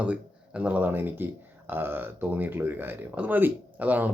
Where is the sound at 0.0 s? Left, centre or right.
Right.